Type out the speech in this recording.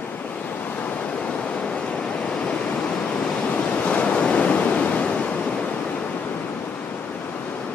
(no speech)